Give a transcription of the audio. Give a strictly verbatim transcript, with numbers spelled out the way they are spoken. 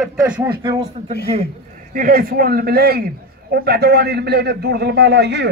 التشوش ديال وسط التمدين يغيسوان الملايين ومن بعد واني الملايين الدور الملايير.